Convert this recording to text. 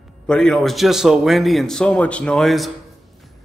But you know, it was just so windy and so much noise.